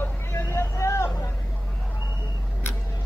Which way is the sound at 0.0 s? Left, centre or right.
Left.